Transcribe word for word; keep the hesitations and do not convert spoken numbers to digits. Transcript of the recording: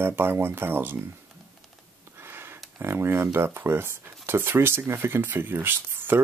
That by one thousand. And we end up with, to three significant figures,